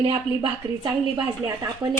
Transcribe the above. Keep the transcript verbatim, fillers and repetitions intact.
आणि आपली भाकरी चांगली भाजली. आता आपण.